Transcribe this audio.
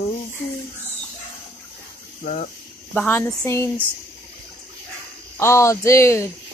Behind the scenes. Oh, dude.